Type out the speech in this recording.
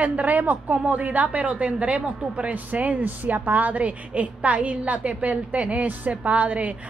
Tendremos comodidad, pero tendremos tu presencia, Padre. Esta isla te pertenece, Padre.